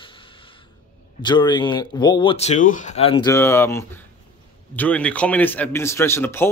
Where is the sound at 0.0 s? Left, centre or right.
Centre.